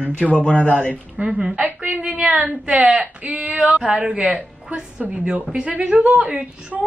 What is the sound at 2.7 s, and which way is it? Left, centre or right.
Speech, right.